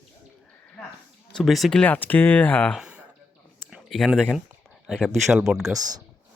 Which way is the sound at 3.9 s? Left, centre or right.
Centre.